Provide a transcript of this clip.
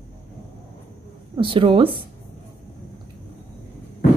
Rose.